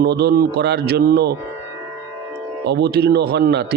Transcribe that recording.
নোদন করার জন্য অবতীর্ণ হন না।